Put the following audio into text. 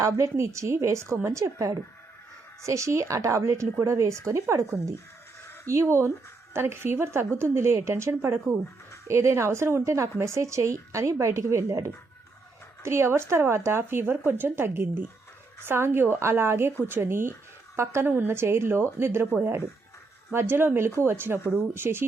టాబ్లెట్ని ఇచ్చి వేసుకోమని చెప్పాడు. శశి ఆ టాబ్లెట్ని కూడా వేసుకొని పడుకుంది. ఈవోన్ తనకి ఫీవర్ తగ్గుతుందిలే, టెన్షన్ పడకు, ఏదైనా అవసరం ఉంటే నాకు మెసేజ్ చెయ్యి అని బయటికి వెళ్ళాడు. 3 అవర్స్ తర్వాత ఫీవర్ కొంచెం తగ్గింది. సాంగ్యో అలాగే కూర్చొని పక్కన ఉన్న చైర్లో నిద్రపోయాడు. మధ్యలో మెలకు వచ్చినప్పుడు శశి.